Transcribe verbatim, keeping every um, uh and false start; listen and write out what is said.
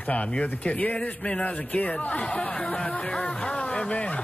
Time. You as a kid? Yeah, this me when I was a kid. Right there. Yeah, man.